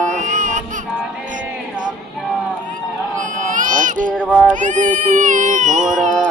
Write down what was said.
आशीर्वाद देती घोर.